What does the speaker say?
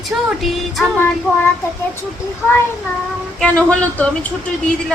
ছুটি। আমার পড়া থেকে ছুটি হয় না। কেন হলো তো? আমি ছুটি দিয়ে দিলাম।